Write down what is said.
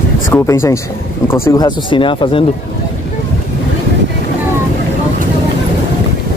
Desculpem, gente, não consigo raciocinar fazendo.